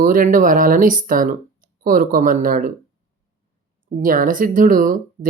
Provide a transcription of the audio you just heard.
రెండు వరాలను ఇస్తాను, కోరుకోమన్నాడు. జ్ఞానసిద్ధుడు.